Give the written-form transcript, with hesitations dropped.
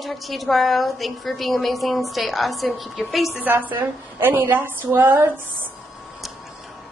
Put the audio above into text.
Talk to you tomorrow. Thank you for being amazing. Stay awesome. Keep your faces awesome. Any last words?